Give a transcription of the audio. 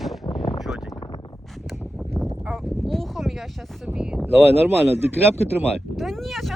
Чотенько. А ухом я сейчас собі. Давай, нормально, ти крепко тримай. Да ні, сейчас.